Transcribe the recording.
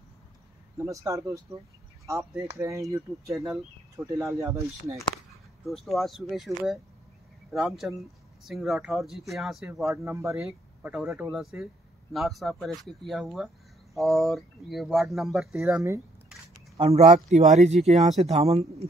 नमस्कार दोस्तों, आप देख रहे हैं YouTube channel Chhotelal Yadav snack. दोस्तों, आज सुबह सुबह रामचंद्र सिंह राठौर जी के यहाँ से वार्ड नंबर 1 पटौरा टोला से नाग साहब का रेस्क्यू किया हुआ और ये वार्ड नंबर 13 में अनुराग तिवारी जी के यहाँ से धामन।